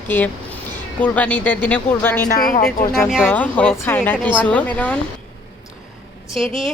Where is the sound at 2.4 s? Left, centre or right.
Left.